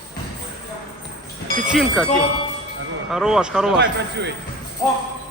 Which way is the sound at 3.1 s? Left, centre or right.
Centre.